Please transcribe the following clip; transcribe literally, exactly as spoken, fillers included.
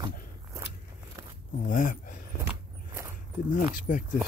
All that. Did not expect this.